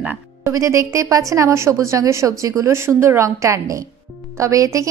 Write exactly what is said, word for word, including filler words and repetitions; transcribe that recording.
না। ছবিতে দেখতেই পাচ্ছেন আমার সবুজ রঙের সবজিগুলোর সুন্দর রংটা আর নেই। তবে এতে।